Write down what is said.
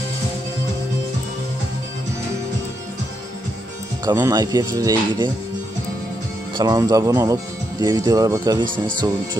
Canon IPF ile ilgili kanalımıza abone olup diğer videolara bakabilirsiniz. Sorun.